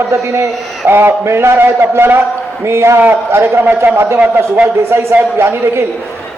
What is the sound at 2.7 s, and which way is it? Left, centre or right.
A man's voice, right.